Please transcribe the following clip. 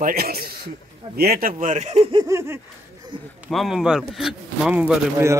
வேட்டை பாரு. மாமன் பாரு, மாமன் பாரு எப்படி.